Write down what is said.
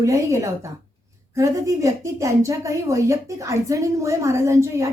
ठेवल्याही गेला होता. खरं तर ती व्यक्ती त्यांच्या काही वैयक्तिक अडचणींमुळे महाराजांच्या या.